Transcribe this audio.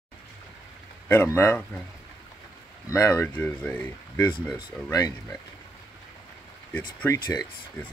In America, marriage is a business arrangement. Its pretext is